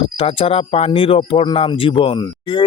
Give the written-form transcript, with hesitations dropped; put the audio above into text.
তাছাড়া পানির অপর নাম জীবন।